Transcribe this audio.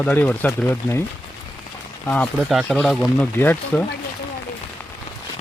દાડી વરસાદ રહ્યો જ નહીં. આ આપણે ટાકરવાડા ગામનો ગેટ છે.